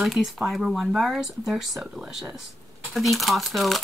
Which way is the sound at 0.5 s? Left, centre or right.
Centre.